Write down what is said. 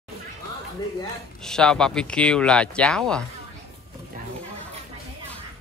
Sau barbecue là cháo à.